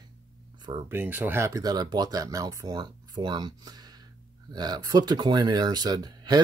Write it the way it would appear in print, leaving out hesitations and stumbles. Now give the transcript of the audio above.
For being so happy that I bought that mount for him. Flipped a coin in the air and said, heads.